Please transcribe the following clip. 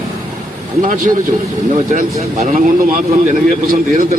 അന്ന് ആക്ഷേപിച്ചു. എന്ന് വെച്ചാൽ ഭരണം കൊണ്ട് മാത്രം ജനകീയ പ്രശ്നം തീരത്തില്ല.